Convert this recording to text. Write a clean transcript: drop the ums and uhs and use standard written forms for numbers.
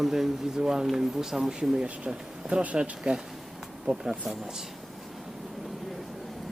Wizualnym busa musimy jeszcze troszeczkę popracować.